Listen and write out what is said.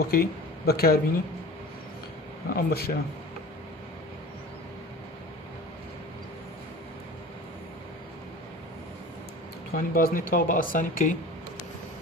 بکەی بەکاربینی ئەم بەشە. توانی بازنەی تەواو بە ئاسانی بکەی.